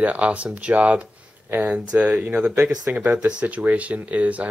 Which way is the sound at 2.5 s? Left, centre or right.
Centre.